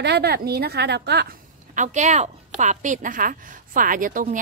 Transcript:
ได้แบบนี้นะคะเราก็เอาแก้วฝาปิดนะคะ ฝาเดี๋ยวตรงนี้